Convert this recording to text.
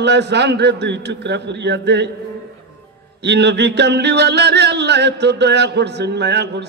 আল্লায় চান্দরে দুই টুকরা করিয়া দেয়। ই নবী কামলিওয়ালারে আল্লায় এত দয়া করছইন, মায়া করছইন।